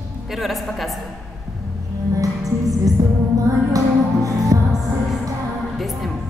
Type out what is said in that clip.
Первый раз показываю. Песня.